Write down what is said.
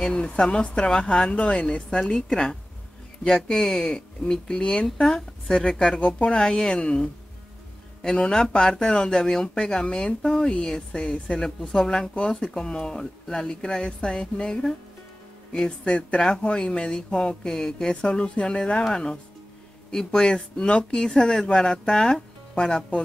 Estamos trabajando en esta licra, ya que mi clienta se recargó por ahí en una parte donde había un pegamento y se le puso blancoso, y como la licra esta es negra, trajo y me dijo que qué solución le dábamos. Y pues no quise desbaratar para poder.